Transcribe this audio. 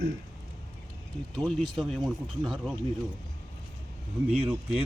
ఈ తోలు తీస్తాం ఏమనుకుంటున్నారో మీరు. మీరు.